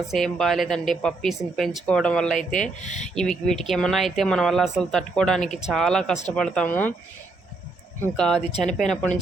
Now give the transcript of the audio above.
ఏం బాగాలేదండి పప్పీస్ని పెంచుకోవడం వల్ల అయితే. వీటికి ఏమన్నా అయితే మన వల్ల అసలు తట్టుకోవడానికి చాలా కష్టపడతాము. ఇంకా అది చనిపోయినప్పటి నుంచి.